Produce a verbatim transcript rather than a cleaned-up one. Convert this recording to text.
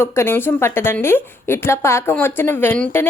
ఒక్క నిమిషం పట్టదండి. ఇట్లా పాకం వచ్చిన వెంటనే.